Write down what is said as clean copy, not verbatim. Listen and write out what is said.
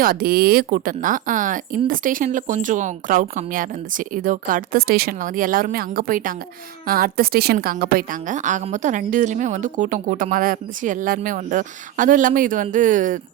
அதே கூட்டம் தான். இந்த ஸ்டேஷனில் கொஞ்சம் க்ரௌட் கம்மியாக இருந்துச்சு. இதுக்கு அடுத்த ஸ்டேஷனில் வந்து எல்லாருமே அங்கே போயிட்டாங்க. அடுத்த ஸ்டேஷனுக்கு அங்கே போயிட்டாங்க. ஆக மொத்தம் ரெண்டு இதுலேயுமே வந்து கூட்டம் கூட்டமாக தான் இருந்துச்சு. எல்லாருமே வந்து, அதுவும் இல்லாமல் இது வந்து.